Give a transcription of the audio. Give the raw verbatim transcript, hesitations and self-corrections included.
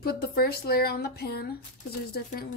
Put the first layer on the pan because there's different